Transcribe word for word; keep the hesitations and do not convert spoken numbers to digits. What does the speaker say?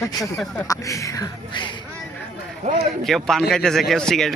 কেউ পান খাইতেছে, কেউ সিগারেট।